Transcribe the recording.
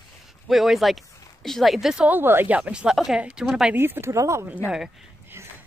We always like, she's like, this all? We're like, yep. And she's like, okay, do you want to buy these for $2? No.